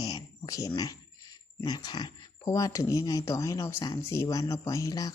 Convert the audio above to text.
นโอเคไหม นะคะ เพราะว่าถึงยังไงต่อให้เรา3-4วันเราปล่อยให้ราก